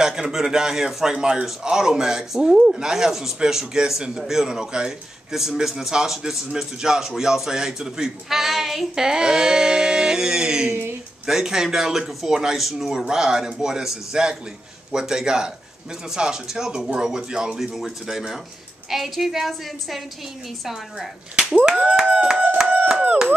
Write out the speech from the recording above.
Back in the building down here at Frank Myers Automax, and I have some special guests in the building, okay? This is Miss Natasha, this is Mr. Joshua. Y'all say hey to the people. Hi. Hey. They came down looking for a nice new ride, and boy, that's exactly what they got. Miss Natasha, tell the world what y'all are leaving with today, ma'am. A 2017 Nissan Rogue. Woo!